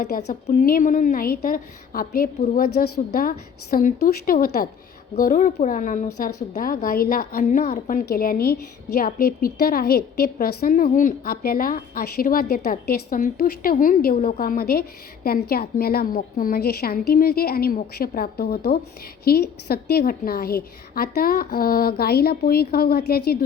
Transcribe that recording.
त्याचं पुण्य म्हणून नाही तर आपले पूर्वजसुद्धा संतुष्ट होतात. गरुड पुराणानुसार सुद्धा गाईला अन्न अर्पण केल्याने जे आपले पितर आहेत ते प्रसन्न होऊन आपल्याला आशीर्वाद देतात. ते संतुष्ट होऊन देवलोकामध्ये त्यांच्या आत्म्याला म्हणजे शांती मिळते आणि मोक्ष प्राप्त होतो. ही सत्य घटना आहे. आता गाईला पोळी खाऊ घातल्याची.